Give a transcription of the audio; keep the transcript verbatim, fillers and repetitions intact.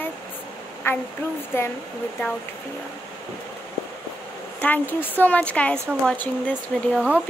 And prove them without fear. Thank you so much guys for watching this video. Hope